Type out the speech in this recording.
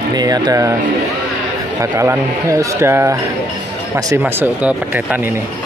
Ini ada bakalan ya, sudah masih masuk ke pedetan ini.